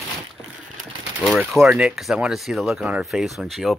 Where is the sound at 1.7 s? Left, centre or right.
Centre.